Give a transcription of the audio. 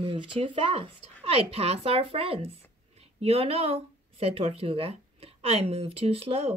Move too fast, I'd pass our friends. Yo no, said Tortuga. I move too slow.